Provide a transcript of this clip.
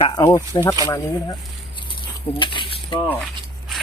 กะเอานะครับ ประมาณนี้นะฮะ ก็